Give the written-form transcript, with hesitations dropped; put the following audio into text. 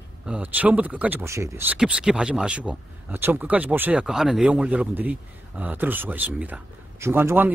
처음부터 끝까지 보셔야 돼요. 스킵 스킵 하지 마시고 처음 끝까지 보셔야 그 안에 내용을 여러분들이 들을 수가 있습니다. 중간중간.